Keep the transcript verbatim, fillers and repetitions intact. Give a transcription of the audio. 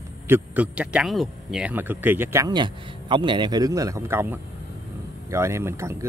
Cực cực chắc chắn luôn, nhẹ mà cực kỳ chắc chắn nha. Ống này anh em phải đứng lên là không cong á. Rồi anh em mình cần cứ.